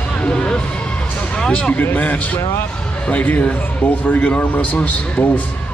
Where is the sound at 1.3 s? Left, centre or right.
Left.